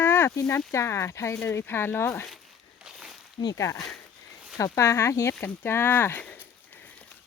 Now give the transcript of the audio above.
พี่นัทจ้าไทยเลยพาเลาะ นี่กะ เขาป่าหาเฮ็ดกันจ้า